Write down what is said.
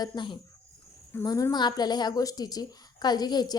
नाही. म्हणून मग आपल्याला ह्या गोष्टीची काळजी घ्यायची.